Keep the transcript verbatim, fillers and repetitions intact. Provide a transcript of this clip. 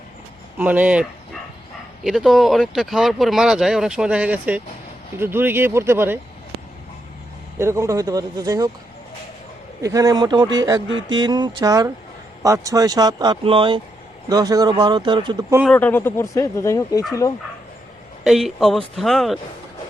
মানে এটা তো অনেকটা খাওয়ার পরে মারা যায়, অনেক সময় দেখা গেছে একটু দূরে গিয়ে পড়তে পারে, এরকমটা হতে পারে। তো যাই হোক, এখানে মোটামুটি এক দুই তিন চার পাঁচ ছয় সাত আট নয় দশ এগারো বারো তেরো চোদ্দো পনেরোটার মতো পড়ছে। তো যাই হোক, এই ছিল এই অবস্থা।